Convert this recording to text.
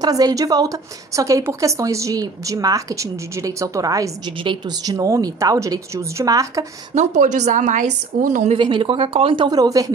Trazer ele de volta, só que aí por questões de marketing, de direitos autorais, de direitos de nome e tal, direito de uso de marca, não pôde usar mais o nome vermelho Coca-Cola, então virou vermelho.